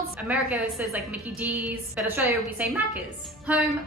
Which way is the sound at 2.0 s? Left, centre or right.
Centre.